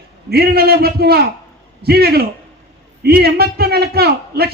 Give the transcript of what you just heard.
ನೀರಿನಲ್ಲಿ ಬದುಕುವ ಜೀವಿಗಳು. ಈ 84 ಲಕ್ಷ.